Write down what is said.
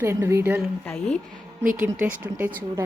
రెండు వీడియోలు ఉంటాయి. మీకు ఇంట్రెస్ట్ ఉంటే చూడండి.